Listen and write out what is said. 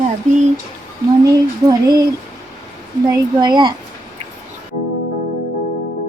ભાભી મને ઘરે લઈ ગયા.